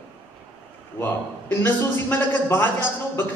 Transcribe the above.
Wow! እነሱን ሲመለከት በኃጢአት ነው።